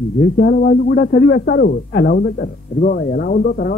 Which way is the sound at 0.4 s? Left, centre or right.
Left.